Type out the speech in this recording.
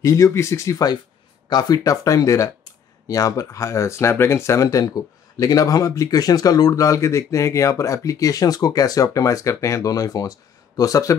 Helio P65 काफ़ी tough time दे रहा है यहाँ पर स्नैपड्रैगन 710 को। लेकिन अब हम एप्लीकेशंस का लोड डाल के देखते हैं कि यहाँ पर एप्लीकेशंस को कैसे ऑप्टिमाइज़ करते हैं दोनों ही फ़ोन्स। तो सबसे